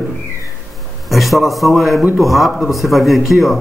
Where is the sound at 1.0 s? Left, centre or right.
Centre.